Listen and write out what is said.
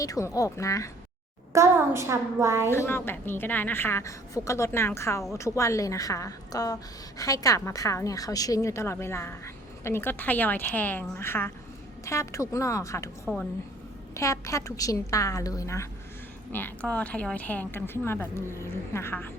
ถุงอบนะ ก็ลองชำไว้ ข้างนอกแบบนี้ก็ได้นะคะ ฟุกก็รดน้ำเขาทุกวันเลยนะคะ ก็ให้กาบมะพร้าวเนี่ยเขาชื้นอยู่ตลอดเวลา ตอนนี้ก็ทยอยแทงนะคะ แทบทุกหน่อค่ะทุกคน แทบทุกชิ้นตาเลยนะ เนี่ยก็ทยอยแทงกันขึ้นมาแบบนี้นะคะ